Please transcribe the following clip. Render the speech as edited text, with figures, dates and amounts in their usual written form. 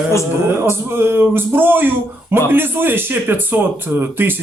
Озброю. Зброю, мобілізує ще 500 тисяч.